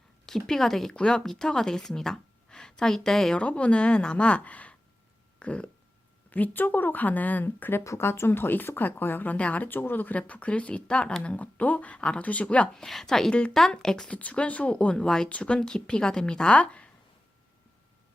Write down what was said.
깊이가 되겠고요. 미터가 되겠습니다. 자, 이때 여러분은 아마 그 위쪽으로 가는 그래프가 좀 더 익숙할 거예요. 그런데 아래쪽으로도 그래프 그릴 수 있다라는 것도 알아두시고요. 자, 일단 X축은 수온, Y축은 깊이가 됩니다.